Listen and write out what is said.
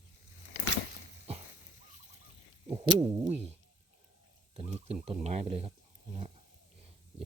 โอ้โห ตอนนี้ขึ้นต้นไม้ไปเลยครับนะฮะ